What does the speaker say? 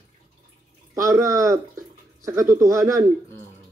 Para sa katotohanan.